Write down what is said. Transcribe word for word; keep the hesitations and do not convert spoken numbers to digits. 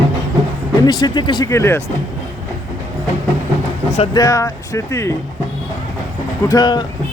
यांनी शेती कशी केली असते? सध्या शेती कुठं?